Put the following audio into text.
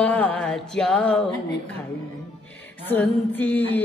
我鸟开，孙子。